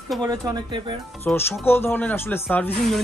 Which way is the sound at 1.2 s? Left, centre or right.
Centre.